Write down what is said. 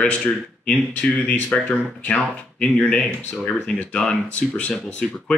Registered into the Spectrum account in your name. So everything is done super simple, super quick.